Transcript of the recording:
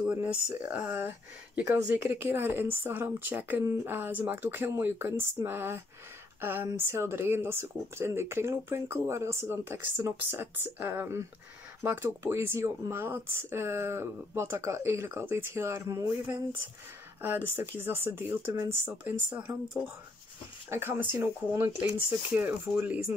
Is. Je kan zeker een keer haar Instagram checken. Ze maakt ook heel mooie kunst met schilderijen dat ze koopt in de kringloopwinkel, waar dat ze dan teksten op zet. Maakt ook poëzie op maat, wat ik eigenlijk altijd heel erg mooi vind. De stukjes dat ze deelt tenminste op Instagram toch. En ik ga misschien ook gewoon een klein stukje voorlezen.